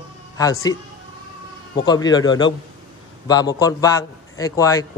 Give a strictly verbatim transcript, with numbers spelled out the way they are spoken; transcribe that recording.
hàng xịn, một con đờ nông và một con vang Equai.